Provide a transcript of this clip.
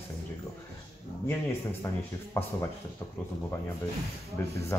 Sędziego. Ja nie jestem w stanie się wpasować w ten tok rozumowania, by